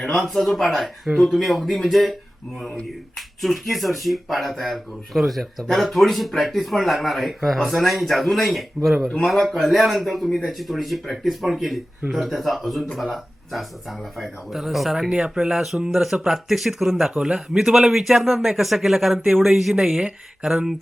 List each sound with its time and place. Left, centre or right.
0.2 s speech: centre
3.2 s speech: centre
15.1 s speech: centre
17.2 s speech: centre